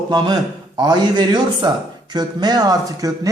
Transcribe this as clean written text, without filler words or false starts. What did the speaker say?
Toplamı A'yı veriyorsa kök M artı kök N.